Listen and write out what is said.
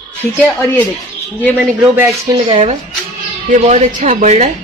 ठीक है। और ये देखिए, ये मैंने ग्रो बैग्स में लगाया हुआ, ये बहुत अच्छा बढ़ रहा है।